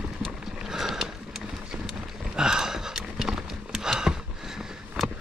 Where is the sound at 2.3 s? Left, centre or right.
Centre.